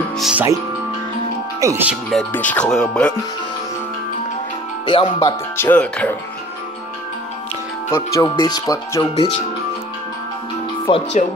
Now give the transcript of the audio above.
Sight. Ain't shooting that bitch club up. Yeah, I'm about to jug her. Fuck your bitch, fuck your bitch. Fuck your.